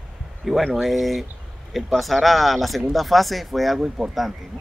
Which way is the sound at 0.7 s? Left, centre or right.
Centre.